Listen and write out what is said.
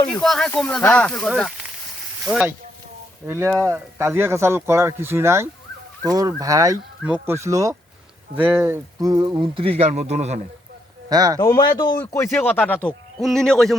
কি কথা কম না। হ্যাঁ। কথা। ওই, এলা কাজিয়া কাছাল করার কিছুই নাই। তোর ভাই মোক কইছিল যে তুই 29 গান দুজনে, হ্যাঁ। তোমায় তো কইছে কথাটা, তো কোন দিনে কইছে?